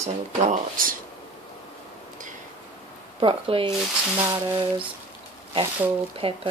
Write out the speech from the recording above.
So we've got broccoli, tomatoes, apple, pepper.